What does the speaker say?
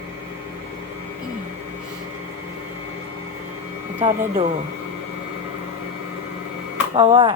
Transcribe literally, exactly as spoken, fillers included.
ทอดให้ดู เพราะว่า